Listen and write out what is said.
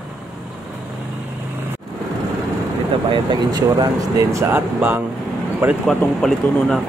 Dito bayad tag insurance din sa Atbang. Palit ko atong palituno na.